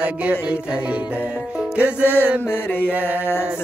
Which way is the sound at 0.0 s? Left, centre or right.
Right.